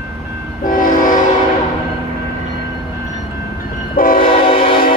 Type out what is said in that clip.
(no speech)